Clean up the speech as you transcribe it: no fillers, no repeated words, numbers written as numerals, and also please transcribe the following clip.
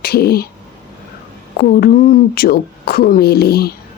করুণ চক্ষু মেলে।